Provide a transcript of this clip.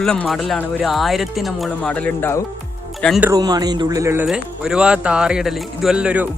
മടലാണ്, ഒരു 1000-ന് മുകളിൽ മടലുണ്ടാവും. 2 റൂമാണ് ഇതിന്റെ ഉള്ളിലുള്ളത്. ഒരു ഭാഗത്ത് ആറിയിടല്, ഇതുമല്ലൊരു.